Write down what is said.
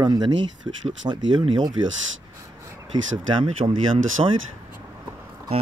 Underneath, which looks like the only obvious piece of damage on the underside.